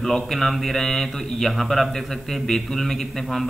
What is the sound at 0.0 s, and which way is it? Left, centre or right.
Speech, centre.